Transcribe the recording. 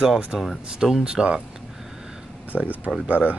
Exhaust on it, stone stock. Looks like it's probably about a